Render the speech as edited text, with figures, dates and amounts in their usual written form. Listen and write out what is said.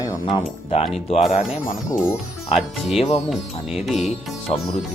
ఉన్నాము. దాని ద్వారానే మనకు ఆ జీవము అనేది సమృద్ధి.